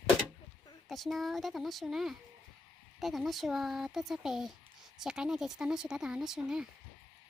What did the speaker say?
Tam sim no wb tab tom noj su na. Tab tom noj su, tuaj txog pem tsev qaib no ces tsis tau noj su, tab tom noj su na.